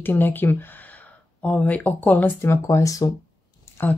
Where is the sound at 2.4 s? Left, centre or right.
Left.